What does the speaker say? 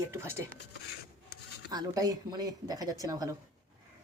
একটু ফার্স্টে আলোটাই মানে দেখা যাচ্ছে না ভালো।